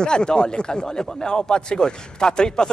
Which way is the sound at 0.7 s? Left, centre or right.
Centre.